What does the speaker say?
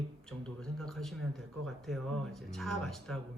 정도로 생각하시면 될 것 같아요. 이제 차 마시다 보면.